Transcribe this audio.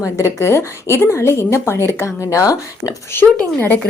வந்திருக்கு. இதனால என்ன பண்ணிருக்காங்கன்னா, ஷூட்டிங் நடக்கிற